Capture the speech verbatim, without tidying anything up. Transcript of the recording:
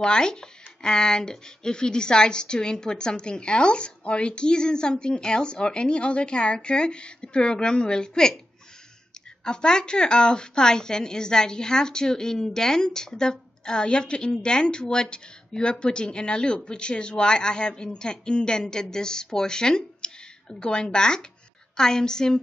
Y, and if he decides to input something else or he keys in something else or any other character, the program will quit. A factor of Python is that you have to indent the uh, you have to indent what you are putting in a loop, which is why I have indented this portion. Going back, I am simply